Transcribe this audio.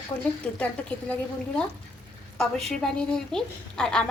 করলে দুর্দান্ত খেতে লাগে বন্ধুরা, অবশ্যই বানিয়ে দেখবেন। আর আমার।